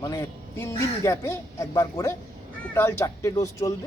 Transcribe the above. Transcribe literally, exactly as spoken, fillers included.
মানে তিন দিন গ্যাপে একবার করে টোটাল চারটে ডোজ চলবে।